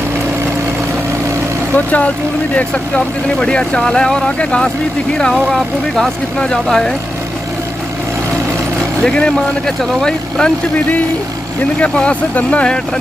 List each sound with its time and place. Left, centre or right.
1.9 s speech: left
6.5 s speech: centre
9.0 s speech: centre
11.8 s speech: centre